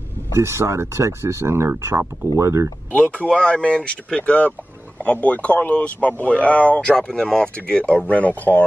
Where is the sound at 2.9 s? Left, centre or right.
Centre.